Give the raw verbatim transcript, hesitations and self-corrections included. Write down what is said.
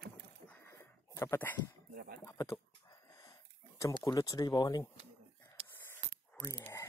Dapat eh? Dapat. Apa tu? Macam berkulut sudah di bawah ni. Wih.